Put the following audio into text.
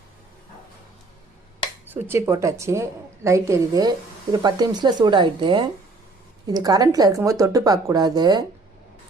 சுவிட்சு போட்டாச்சு, லைட் எரியுது. இது 10 நிமிஷத்தில் சூடாகிடுது. இது கரண்ட்டில் இருக்கும்போது தொட்டு பார்க்கக்கூடாது.